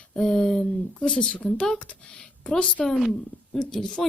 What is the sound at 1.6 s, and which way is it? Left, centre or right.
Speech, centre.